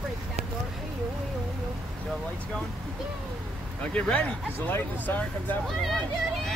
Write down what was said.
Breaks down door. The lights going? Now get ready, because the siren comes out for the lights.